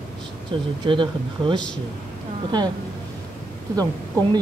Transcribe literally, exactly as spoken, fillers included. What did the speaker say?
就是觉得很和谐，不太这种功利。